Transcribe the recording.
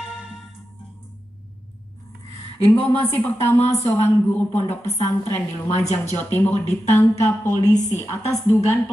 Informasi pertama, seorang guru pondok pesantren di Lumajang, Jawa Timur ditangkap polisi atas dugaan